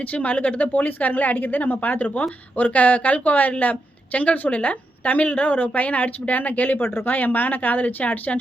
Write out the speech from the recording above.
மல்லு கட்டுறதை போலீஸ்காரங்களே அடிக்கிறதை நம்ம பார்த்துருப்போம். ஒரு கல்குவாரியில் செங்கல் சூளையில் தமிழ்ன்ற ஒரு பையனை அடிச்சு விட்டான்னு நான் கேள்விப்பட்டிருக்கோம். என் மகனை காதலிச்சு அடிச்சான்னு.